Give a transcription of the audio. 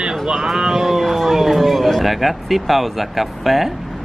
Wow! Ragazzi, pausa caffè.